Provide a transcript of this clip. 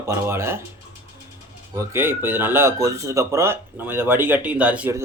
பரவாயில்ல. ஓகே, இப்போ இது நல்லா கொதிச்சதுக்கப்புறம் நம்ம இதை வடிகட்டி இந்த அரிசி எடுத்து.